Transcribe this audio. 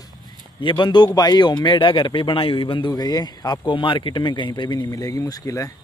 ये बंदूक भाई होममेड है, घर पे ही बनाई हुई बंदूक है ये, आपको मार्केट में कहीं पे भी नहीं मिलेगी, मुश्किल है।